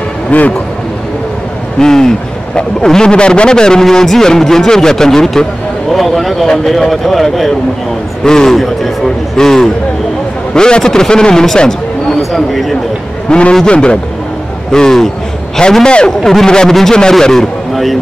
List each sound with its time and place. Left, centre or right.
0.3 s a man's voice: left
1.8 s a man's voice: centre
12.2 s speech: centre
13.3 s a man's voice: centre